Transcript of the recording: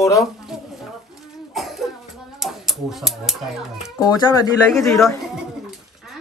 Cô đâu? Cô chắc là đi lấy cái gì thôi.